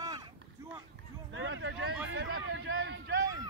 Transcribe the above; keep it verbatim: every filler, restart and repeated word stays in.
Stay right there, James. Stay right there, James. James.